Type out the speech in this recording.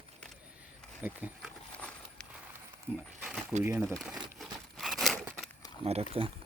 ഇതൊക്കെ കുഴിയാണിതൊക്കെ, മരമൊക്കെ.